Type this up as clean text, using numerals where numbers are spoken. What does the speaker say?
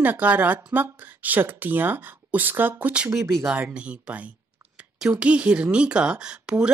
नकारात्मक शक्तियां उसका कुछ भी बिगाड़ नहीं पाई, क्योंकि हिरनी का पूरा।